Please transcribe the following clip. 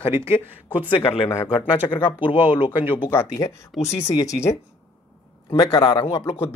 खरीद के खुद से कर लेना है। घटना चक्र का पूर्वावलोकन जो बुक आती है उसी से ये चीज़ें मैं करा रहा हूँ, आप लोग खुद।